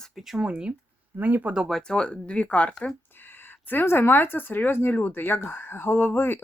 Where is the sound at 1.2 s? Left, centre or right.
Right.